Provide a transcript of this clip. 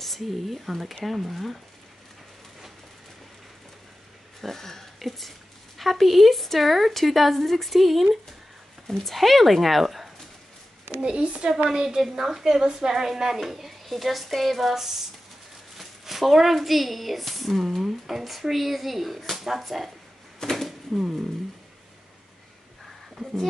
See on the camera. But it's Happy Easter 2016, and it's hailing out. And the Easter Bunny did not give us very many. He just gave us 4 of these and 3 of these. That's it.